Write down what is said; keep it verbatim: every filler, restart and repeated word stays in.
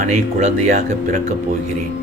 நானே குழந்தையாக பிறக்கப் போகிறேன்.